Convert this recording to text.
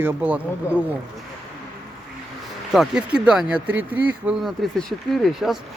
Была там по-другому. Так, і вкидання 3-3, хвилина 34. Зараз.